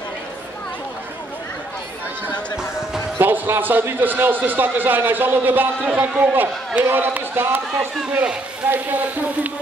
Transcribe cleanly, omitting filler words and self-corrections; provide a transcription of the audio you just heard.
Palsgraaf zal niet de snelste starter zijn. Hij zal op de baan terug gaan komen. Nee hoor, dat is Daan Vastenburg. Nijkerk.